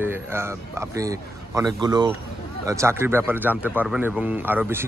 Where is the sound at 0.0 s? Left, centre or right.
Centre.